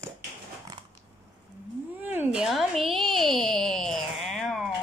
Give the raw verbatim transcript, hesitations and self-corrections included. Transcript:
Mm, yummy!